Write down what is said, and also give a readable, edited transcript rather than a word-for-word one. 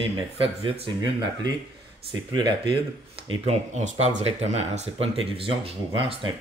Mais faites vite, c'est mieux de m'appeler, c'est plus rapide. Et puis, on se parle directement. Hein. C'est pas une télévision que je vous vends, c'est un